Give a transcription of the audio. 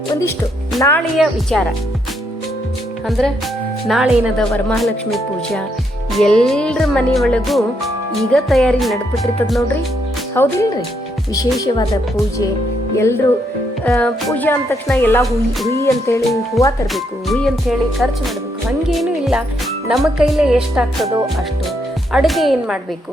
ಒಂದಿಷ್ಟು ನಾಳೆಯ ವಿಚಾರ ಅಂದ್ರೆ ನಾಳೆ ಏನದ, ವರಮಹಾಲಕ್ಷ್ಮಿ ಪೂಜಾ. ಎಲ್ಲರ ಮನೆಯೊಳಗೂ ಈಗ ತಯಾರಿ ನಡ್ಬಿಟ್ಟಿರ್ತದ ನೋಡ್ರಿ, ಹೌದಿಲ್ರಿ? ವಿಶೇಷವಾದ ಪೂಜೆ. ಎಲ್ಲರೂ ಪೂಜೆ ಅಂದ ತಕ್ಷಣ ಎಲ್ಲ ಹುಯಿ ಹುಯಿ ಅಂತೇಳಿ ಹೂವು ತರಬೇಕು, ಹುಯಿ ಅಂತೇಳಿ ಖರ್ಚು ಮಾಡಬೇಕು, ಹಾಗೇನೂ ಇಲ್ಲ. ನಮ್ಮ ಕೈಲೇ ಎಷ್ಟಾಗ್ತದೋ ಅಷ್ಟು. ಅಡುಗೆ ಏನು ಮಾಡಬೇಕು?